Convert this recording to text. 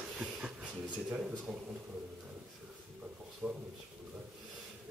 C'est terrible de se rendre compte que c'est pas pour soi, même si on voudrait.